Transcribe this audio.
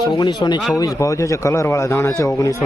1926 ભાવ થયો છે. કલરવાળા ધાણા છે. 1900.